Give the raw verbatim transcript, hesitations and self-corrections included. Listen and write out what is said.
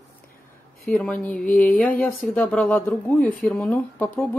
Фирма Нивея. Я всегда брала другую фирму, но попробую.